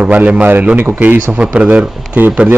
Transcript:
Vale madre, lo único que hizo fue perder, que perdiera.